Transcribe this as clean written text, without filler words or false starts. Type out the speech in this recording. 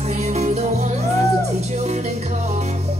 You were the ones that the teacher wouldn't call.